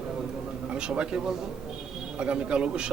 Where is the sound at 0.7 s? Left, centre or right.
Centre.